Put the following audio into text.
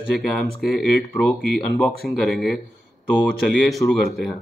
SJCAM's के 8 Pro की unboxing करेंगे। तो चलिए शुरू करते हैं।